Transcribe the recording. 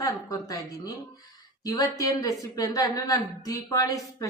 ಅನ್ಕೊತಾ ಇದ್ದೀನಿ. ಇವತ್ತೇನು ರೆಸಿಪಿ ಅಂದರೆ ನಾನು ದೀಪಾವಳಿ ಸ್ಪೆಷಲ್.